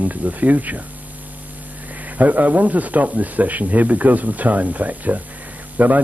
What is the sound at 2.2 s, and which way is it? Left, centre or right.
Speech, right.